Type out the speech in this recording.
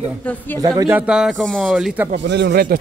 O sea que ahorita está como lista para ponerle un reto.